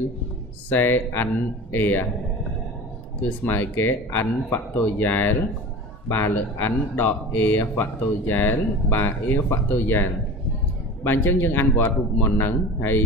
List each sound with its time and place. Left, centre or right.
0.7 s speech: left
3.3 s speech: left